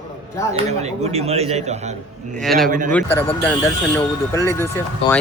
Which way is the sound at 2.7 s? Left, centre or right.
Right.